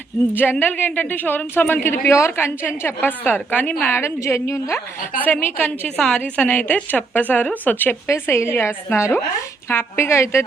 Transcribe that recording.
జనరల్గా ఏంటంటే షోరూమ్స్లో మనకి ఇది ప్యూర్ కంచి అని చెప్పేస్తారు, కానీ మేడం జెన్యున్గా సెమీ కంచి సారీస్ అని అయితే చెప్పేశారు. సో చెప్పే సేల్ చేస్తున్నారు హ్యాపీగా అయితే.